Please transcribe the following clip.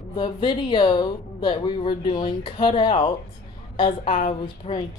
The video that we were doing cut out as I was pranking.